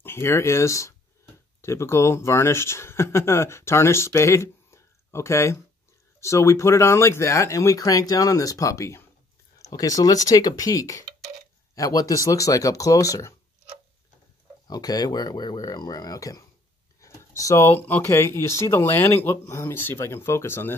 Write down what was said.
Here is typical varnished, tarnished spade. Okay, so we put it on like that, and we crank down on this puppy. Okay, so let's take a peek at what this looks like up closer. Okay, where, okay. So, okay, you see the landing. Whoop, let me see if I can focus on this.